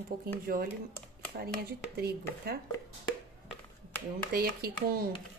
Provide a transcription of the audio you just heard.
Um pouquinho de óleo e farinha de trigo, tá? Eu untei aqui com